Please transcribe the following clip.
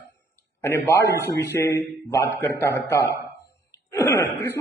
અને બાળ ઈસુ વિશે વાત કરતા હતા.